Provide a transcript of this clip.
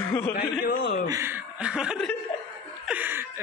Thank you.